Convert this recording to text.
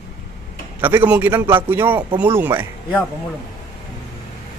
Tapi kemungkinan pelakunyo pemulung, Pak, eh? Iya, pemulung.